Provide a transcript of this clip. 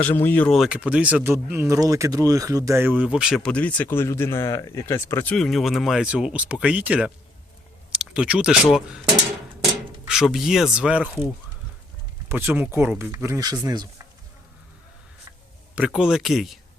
Мої ролики, подивіться до ролики других людей. Взагалі, подивіться, коли людина якась працює, в нього немає цього успокоїтеля, то чути, що б'є зверху по цьому коробі, верніше знизу. Прикол який?